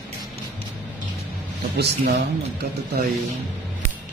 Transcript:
Tapos na, mag-cut na tayo.